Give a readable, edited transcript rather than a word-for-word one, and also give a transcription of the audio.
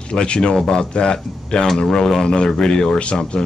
Let you know about that down the road on another video or something.